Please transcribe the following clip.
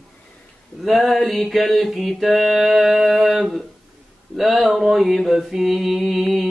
ذلك الكتاب لا ريب فيه.